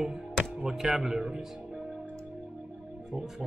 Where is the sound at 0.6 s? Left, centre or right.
Centre.